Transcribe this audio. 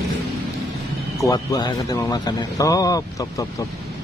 Kuat banget emang makannya. Top, top, top, top.